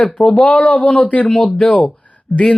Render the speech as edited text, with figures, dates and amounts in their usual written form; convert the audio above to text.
প্রবল অবনতির মধ্যেও দিন।